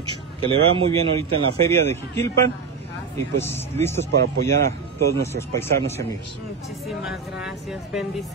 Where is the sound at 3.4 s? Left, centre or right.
Centre.